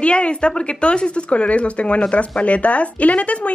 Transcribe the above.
Sería esta porque todos estos colores los tengo en otras paletas y la neta es muy